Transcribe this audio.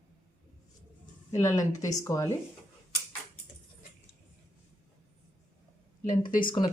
ఇలా లెంత్ తీసుకోవాలి. లెంత్ తీసుకున్న